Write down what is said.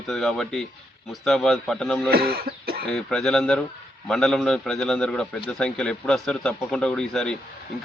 కాబట్టి ముస్తాబాద్ పట్టణంలోని ప్రజలందరూ, మండలంలోని ప్రజలందరూ కూడా పెద్ద సంఖ్యలో ఎప్పుడు వస్తారు తప్పకుండా కూడా ఈసారి ఇంకా.